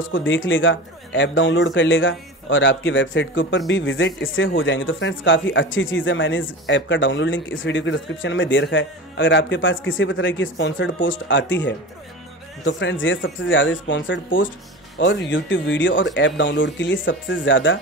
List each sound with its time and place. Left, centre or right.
0.1 s a man's voice: left